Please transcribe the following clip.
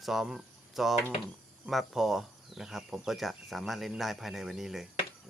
ซ้อมมากพอนะครับ ผมก็จะสามารถเล่นได้ภายในวันนี้เลย